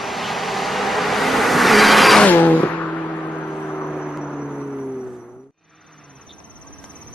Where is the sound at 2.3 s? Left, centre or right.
Left.